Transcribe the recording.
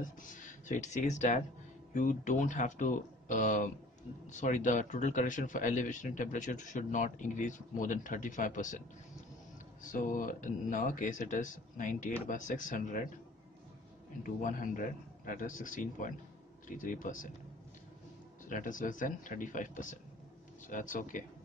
So it says that you don't have to, the total correction for elevation and temperature should not increase more than 35%. So in our case it is 98 by 600 into 100, that is 16.33%. So that is less than 35%. So that's okay.